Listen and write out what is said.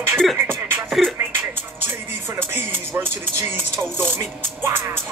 JD from the P's, word to the G's, told on me. Wow.